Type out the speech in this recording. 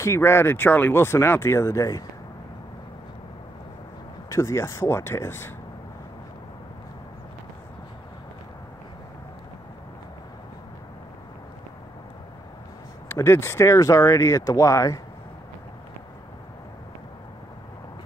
He ratted Charlie Wilson out the other day to the authorities. I did stairs already at the Y.